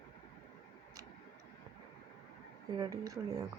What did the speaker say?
ಎರಡು ಈರುಳ್ಳಿ.